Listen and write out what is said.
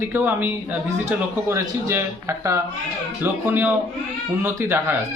দিকেও আমি ভিজিটে লক্ষ্য করেছি যে একটা লক্ষণীয় উন্নতি দেখা যাচ্ছে।